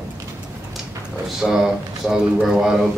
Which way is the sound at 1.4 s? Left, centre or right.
Centre.